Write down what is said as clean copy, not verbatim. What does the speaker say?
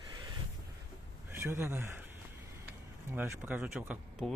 Все тогда. Дальше покажу, что как получилось.